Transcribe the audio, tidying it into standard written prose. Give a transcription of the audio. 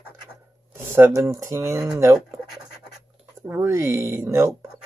17, nope. 3, nope.